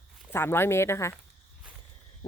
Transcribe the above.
300 เมตรนะคะ